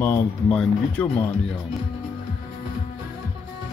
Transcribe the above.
Mal mein Video mal an hier.